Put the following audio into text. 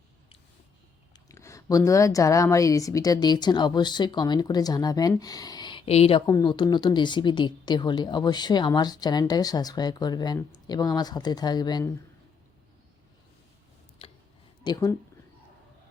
বন্ধুরা, যারা আমার এই রেসিপিটা দেখছেন অবশ্যই কমেন্ট করে জানাবেন। এই রকম নতুন নতুন রেসিপি দেখতে হলে অবশ্যই আমার চ্যানেলটাকে সাবস্ক্রাইব করবেন এবং আমার সাথে থাকবেন। দেখুন।